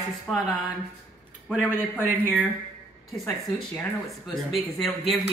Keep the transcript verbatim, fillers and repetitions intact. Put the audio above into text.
It's spot on. Whatever they put in here tastes like sushi. I don't know what's supposed to be because they don't give you.